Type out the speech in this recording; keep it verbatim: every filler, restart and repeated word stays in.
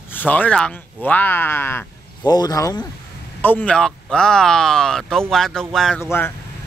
Sỏi thận, wow, phù thủng, ung nhọt, à, tốt quá, tốt quá, tốt quá.